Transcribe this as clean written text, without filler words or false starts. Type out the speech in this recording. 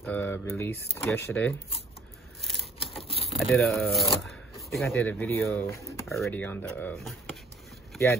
Released yesterday. I think I did a video already on the, yeah, I